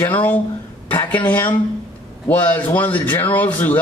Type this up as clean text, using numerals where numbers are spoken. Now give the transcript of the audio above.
General Pakenham was one of the generals who